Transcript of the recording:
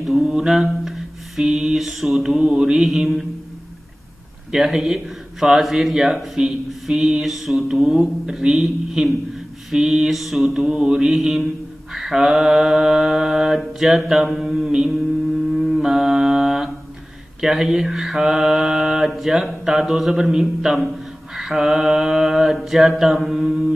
यजिदूना फी सुदूरिहिम, क्या है ये? फाजिर या फी, फी सुदूरिहिम, फी सुदूरिहिम हाजतम मिम्मा, क्या है ये? हाजा, ता दो ज़बर मीम तम, हाजतम।